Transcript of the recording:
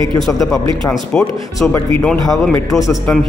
Make use of the public transport. So, but we don't have a metro system.